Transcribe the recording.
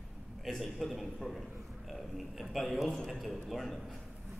As I put them in the program. But I also had to learn them.